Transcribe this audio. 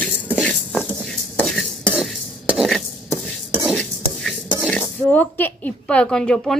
So okay, இப்போ கொஞ்சம் பொன்.